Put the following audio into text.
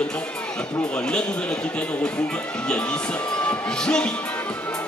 Pour la Nouvelle-Aquitaine, on retrouve Yanis Jovi.